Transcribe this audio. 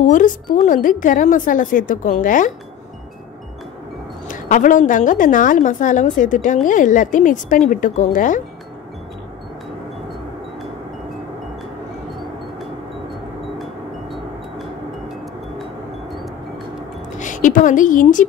ஒரு ஸ்பூன் வந்து கரம் மசாலா சேர்த்துக்கோங்க. அவ்வளோந்தாங்க. அந்த 4 மசாலாவும் சேர்த்துட்டாங்க. எல்லாத்தையும் மிக்ஸ் பண்ணி விட்டுக்கோங்க. இப்போ வந்து இஞ்சி